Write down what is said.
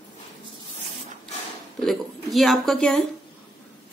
तो देखो ये आपका क्या है?